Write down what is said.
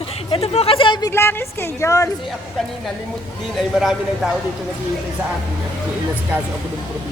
Ito po kasi ay biglang schedule. Kasi ako kanina, limot din ay marami ng tao dito naghihintay sa akin at inasikaso ako ng problema.